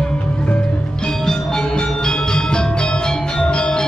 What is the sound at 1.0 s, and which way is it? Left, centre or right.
Music, centre.